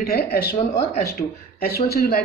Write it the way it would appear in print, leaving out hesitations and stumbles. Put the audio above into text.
है S1 और S2। S1 से जो लाइट।